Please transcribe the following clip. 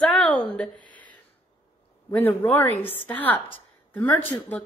Sound. When the roaring stopped, the merchant looked.